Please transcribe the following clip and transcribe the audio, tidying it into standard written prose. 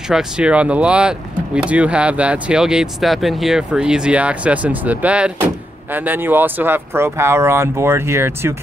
Trucks here on the lot. We do have that tailgate step in here for easy access into the bed. And then you also have ProPower on board here, 2